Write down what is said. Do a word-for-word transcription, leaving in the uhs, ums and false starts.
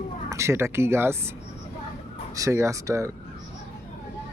সেটা কি গাছ, সে গাছটার।